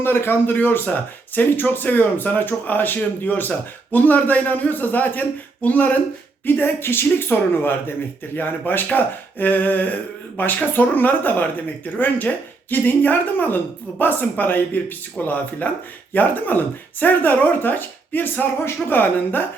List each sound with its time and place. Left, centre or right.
0.0 s a man's voice: left
6.4 s a man's voice: left